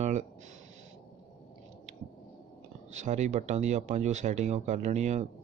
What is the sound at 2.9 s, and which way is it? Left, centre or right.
Speech, right.